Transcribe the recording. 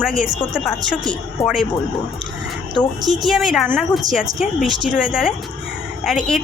Guess করতে পারছো কি? পরে বলবো। তো কি কি আমি রান্না করছি আজকে বৃষ্টির ওয়েদারে। আর।